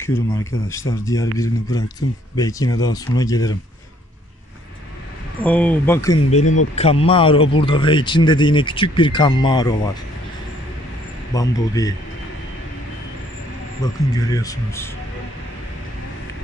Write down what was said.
Bakıyorum arkadaşlar. Diğer birini bıraktım. Belki yine daha sonra gelirim. Oo, bakın benim o Camaro burada ve içinde de yine küçük bir Camaro var. Bumblebee. Bakın, görüyorsunuz.